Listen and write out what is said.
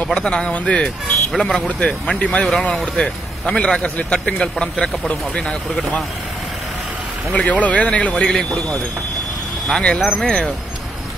படத்தை நாங்கள் வந்து விளம்பரம் கொடுத்து மண்டி மாதிரி ஒரு விளம்பரம் கொடுத்து தமிழ் ராக்கர்ஸ்ல தட்டுங்கள் படம் திறக்கப்படும் அப்படின்னு நாங்கள் கொடுக்கட்டுமா? உங்களுக்கு எவ்வளவு வேதனைகளும் வலிகளையும் கொடுக்கும் அது. நாங்கள் எல்லாருமே.